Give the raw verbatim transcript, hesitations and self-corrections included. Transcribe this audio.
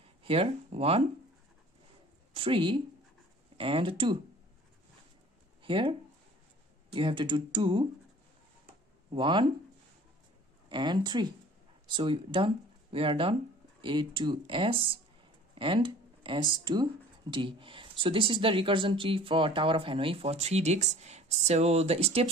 Here one, three and two. Here you have to do two, one and three. So done, we are done. A to S and S to D. So this is the recursion tree for Tower of Hanoi for three disks. So the steps.